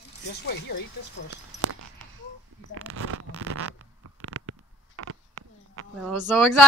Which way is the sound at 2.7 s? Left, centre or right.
Right.